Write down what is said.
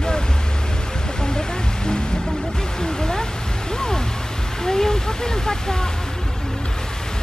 Ia uite, se convertește singură? Nu, e un copil în fața adultului.